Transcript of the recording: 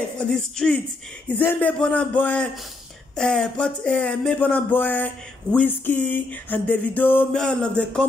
For the street. He say make Burna Boy, make Burna Boy, Wizkid and Davido, make all of them come.